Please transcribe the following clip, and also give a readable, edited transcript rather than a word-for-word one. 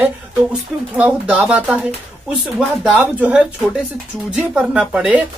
तो उस पर थोड़ा बहुत दाब आता है, वह दाब जो है छोटे से चूजे पर ना पड़े।